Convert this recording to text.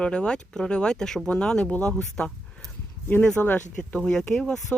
Проривайте, щоб вона не була густа. І не залежить від того, який у вас сорт.